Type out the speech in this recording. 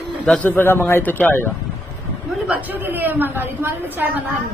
10 रुपए का मंगाई तो क्या आएगा? बोले बच्चों के लिए मंगा रही, तुम्हारे लिए चाय बना रही।